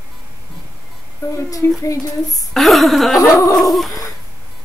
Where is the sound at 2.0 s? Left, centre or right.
Left.